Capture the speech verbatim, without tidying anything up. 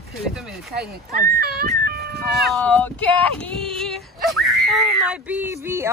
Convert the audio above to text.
Oh, Kagi! Oh, my baby.